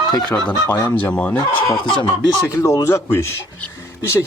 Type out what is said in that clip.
Tekrardan ayam cemanı çıkartacağım. Bir şekilde olacak bu iş. Bir şekilde.